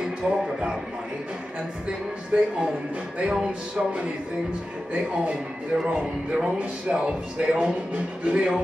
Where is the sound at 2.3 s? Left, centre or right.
Right.